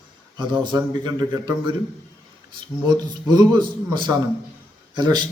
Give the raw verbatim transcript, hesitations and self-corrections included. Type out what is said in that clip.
അത് അവസാനിപ്പിക്കേണ്ട ഒരു ഘട്ടം വരും. പൊതു ശ്മശാനം ഇലക്ഷൻ.